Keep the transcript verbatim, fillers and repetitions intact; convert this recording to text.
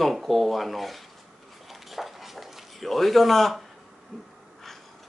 こうあのいろいろな。